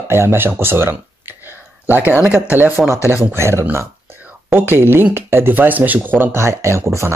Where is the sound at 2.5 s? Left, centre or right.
Right.